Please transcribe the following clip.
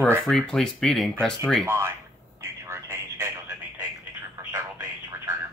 For a free police beating, press 3. Keep in mind, due to rotating schedules, it may take a trooper several days to return your